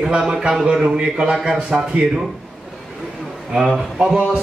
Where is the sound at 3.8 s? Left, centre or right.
Centre.